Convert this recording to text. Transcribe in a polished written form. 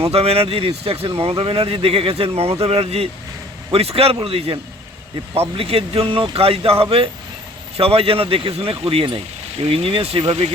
মমতা ব্যানার্জির ইনস্ট্রাকশন, মমতা ব্যানার্জি দেখে গেছেন, মমতা ব্যানার্জি পরিষ্কার বলে দিয়েছেন যে পাবলিকের জন্য কাজটা হবে, সবাই যেন দেখে শুনে করিয়ে নেয়। ইঞ্জিনিয়ার সেভাবে।